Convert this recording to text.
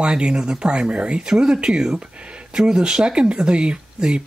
Winding of the primary through the tube, through the